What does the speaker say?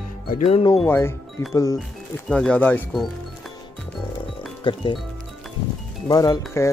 I don't know why people इतना ज़्यादा इसको करते हैं। बहरहाल खैर।